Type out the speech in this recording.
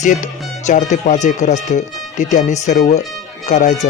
शेत 4 ते 5 एकर असतं, ते त्यांनी सर्व करायचं.